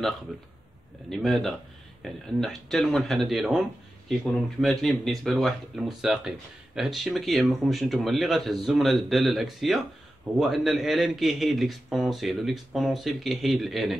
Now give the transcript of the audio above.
قبل. يعني ماذا؟ يعني ان حتى المنحنى ديالهم كيكونوا متماثلين بالنسبة لواحد المستقيم. هادشي ما كيهمكمش نتوما، اللي غتهزوا من هاد الدالة العكسيه هو ان ال ln كيحيد l'exponentielle و l'exponentielle كيحيد ال ln.